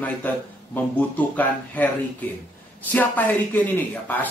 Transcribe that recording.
United membutuhkan Harry Kane. Siapa Harry Kane ini? Ya pasti.